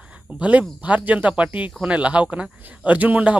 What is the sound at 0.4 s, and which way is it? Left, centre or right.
Speech, centre.